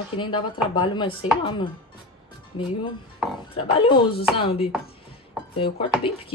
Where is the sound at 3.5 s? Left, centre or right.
Centre.